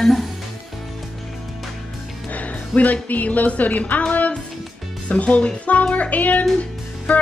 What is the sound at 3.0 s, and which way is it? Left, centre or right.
Speech, left.